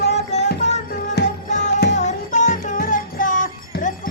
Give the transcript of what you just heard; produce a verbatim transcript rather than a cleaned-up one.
Panduranga Hari Panduranga.